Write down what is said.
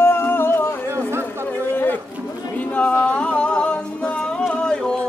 みなよ。